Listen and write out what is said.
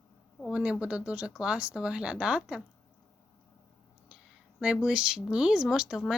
Вони будуть дуже класно виглядати. Найближчі дні зможете в мене.